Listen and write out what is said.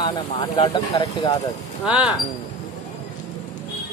ఆమె మాట్లాడడం కరెక్ట్ కాదు అది.